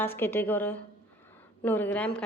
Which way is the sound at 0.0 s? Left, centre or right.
Centre.